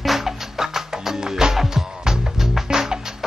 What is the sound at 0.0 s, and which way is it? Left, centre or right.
Music, centre.